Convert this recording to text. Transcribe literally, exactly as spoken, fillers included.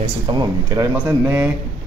そういったものも見受けられませんね。